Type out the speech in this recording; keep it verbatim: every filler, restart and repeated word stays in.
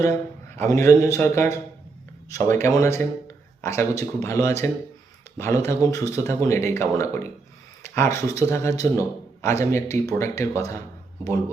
আমি নিরঞ্জন সরকার। সবাই কেমন আছেন? আশা করছি খুব ভালো আছেন। ভালো থাকুন, সুস্থ থাকুন, এটাই কামনা করি। আর সুস্থ থাকার জন্য আজ আমি একটি প্রোডাক্টের কথা বলবো।